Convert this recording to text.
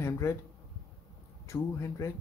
100, 200.